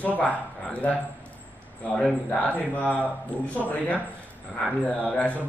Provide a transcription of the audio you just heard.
Shop vào, chẳng hạn như đây. Ở đây mình đã thêm bốn cái shop ở đây nhé, chẳng hạn như là đây shop.